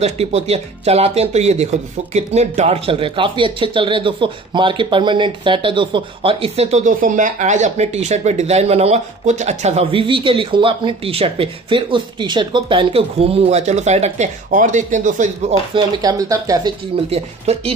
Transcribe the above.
Tip होती है। चलाते हैं तो ये देखो दोस्तों कितने डार्ट चल रहे हैं, काफी अच्छे चल रहे हैं दोस्तों। Market permanent set है दोस्तों। और इससे तो दोस्तों मैं आज अपने टी शर्ट पे डिजाइन बनाऊंगा कुछ अच्छा सा, वीवी के लिखूंगा अपनी टी शर्ट पे, फिर उस टी शर्ट को पहन के घूमूंगा। चलो साइड रखते हैं और देखते हैं दोस्तों इस बॉक्स में हमें क्या मिलता है, कैसे चीज मिलती है। तो इस